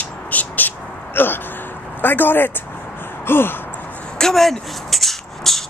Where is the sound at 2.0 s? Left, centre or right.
Left.